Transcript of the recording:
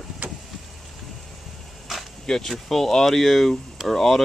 You got your full audio or auto